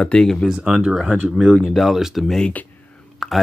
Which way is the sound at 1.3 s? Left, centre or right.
Centre.